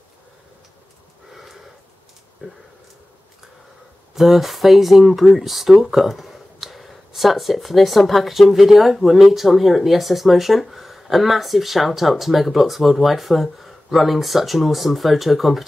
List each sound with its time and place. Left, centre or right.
1.3 s a sound: centre
2.4 s speech: right
4.1 s speech: centre